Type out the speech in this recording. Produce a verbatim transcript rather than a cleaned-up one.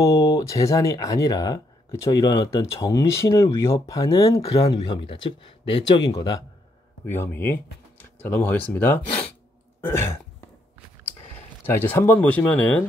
재산이 아니라, 그쵸? 이러한 어떤 정신을 위협하는 그러한 위험이다. 즉 내적인 거다. 위험이. 자, 넘어가겠습니다. 자, 이제 삼 번 보시면은.